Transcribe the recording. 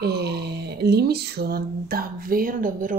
E lì mi sono davvero davvero